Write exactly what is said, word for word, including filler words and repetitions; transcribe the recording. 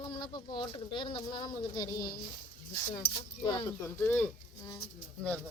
இப்போ போட்டுக்கிட்டே இருந்தோம்னா நம்மளுக்கு தெரியும். வந்து இந்த.